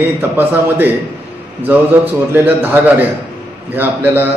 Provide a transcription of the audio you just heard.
तपासामध्ये जवळजवळ चोरलेल्या 10 गाड्या ह्या आपल्याला.